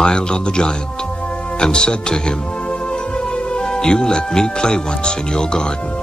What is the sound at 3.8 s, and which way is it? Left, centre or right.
Speech, centre.